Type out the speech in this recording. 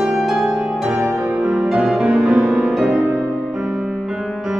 (no speech)